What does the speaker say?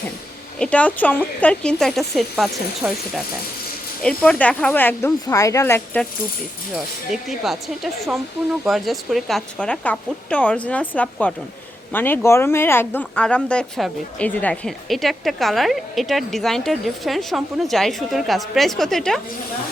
এটাও চমৎকার কিন্তু একটা সেট পাচ্ছেন 600 টাকায়। এরপর দেখাবো একদম ভাইরাল একটা two piece viewers, দেখতেই পাচ্ছেন এটা সম্পূর্ণ গর্জাস করে কাজ করা, কাপড়টা original slab cotton, মানে গরমের একদম আরামদায়ক ফ্যাব্রিক। এই যে দেখেন এটা একটা কালার, এটার ডিজাইনটা ডিফারেন্ট, সম্পূর্ণ জারি সুতোর কাজ। প্রাইস কত এটা?